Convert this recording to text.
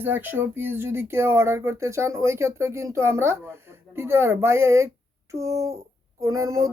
100 piece যদি কেউ order করতে চান, ওই ক্ষেত্রে কিন্তু আমরা দিতে পারবো। ভাইয়া, একটু কোনের মধ্যে।